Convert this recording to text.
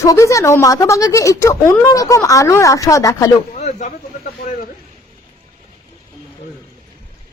ছবি যেন মাথাভাঙ্গাকে একটু অন্যরকম আলোর আশা দেখালো। যাবে, তোদেরটা পরে যাবে।